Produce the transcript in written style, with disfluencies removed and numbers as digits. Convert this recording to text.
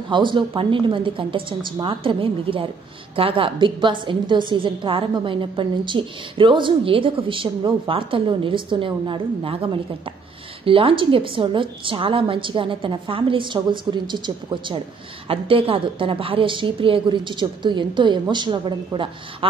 హౌస్లో 12 మంది కంటెస్టెంట్స్ మాత్రమే మిగిలారు. కాగా బిగ్ బాస్ 8వ సీజన్ ప్రారంభమైనప్పటి నుంచి రోజు ఏదొక విషయంలో వార్తల్లో నిలుస్తూనే ఉన్నాడు నాగమణికంఠ. లాంచింగ్ ఎపిసోడ్లో చాలా మంచిగానే తన ఫ్యామిలీ స్ట్రగుల్స్ గురించి చెప్పుకొచ్చాడు. అంతేకాదు, తన భార్య శ్రీప్రియ గురించి చెబుతూ ఎంతో ఎమోషనల్ అవ్వడం కూడా.